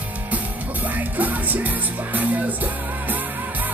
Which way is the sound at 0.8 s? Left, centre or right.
Right.